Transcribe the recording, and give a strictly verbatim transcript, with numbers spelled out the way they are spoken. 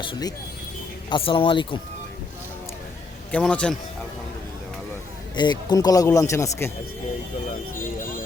আসলে আসসালামু আলাইকুম, কেমন আছেন? আলহামদুলিল্লাহ, ভালো আছি। এ কোন কলাগুলো আনছেন আজকে? আজকে এই কলা আনছি।